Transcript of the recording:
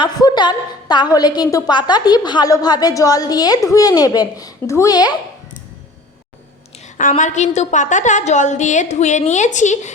ফুটান তাহলে কিন্তু পাতাটি ভালোভাবে জল দিয়ে ধুয়ে নেবেন। ধুয়ে আমার কিন্তু পাতাটা জল দিয়ে ধুয়ে নিয়েছি।